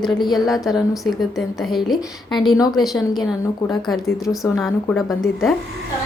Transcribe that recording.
ಇದರಲ್ಲಿ ಎಲ್ಲ ಥರನೂ ಸಿಗುತ್ತೆ ಅಂತ ಹೇಳಿ. ಆ್ಯಂಡ್ ಇನಾಗ್ರೇಷನ್ಗೆ ನಾನು ಕೂಡ ಕರೆದಿದ್ರು, ಸೊ ನಾನು ಕೂಡ ಬಂದಿದ್ದೆ.